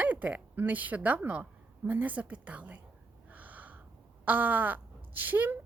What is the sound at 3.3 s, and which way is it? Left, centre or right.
Snort, centre.